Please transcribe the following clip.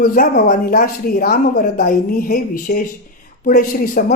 तुळजाभवानीला श्री रामवरदायिनी हे विशेष. पुढे श्री समर्थ.